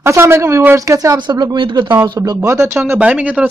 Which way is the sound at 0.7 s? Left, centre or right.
Right.